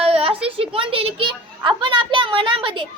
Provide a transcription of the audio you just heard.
अशी शिकवण दिली की आपण आपल्या मनामध्ये.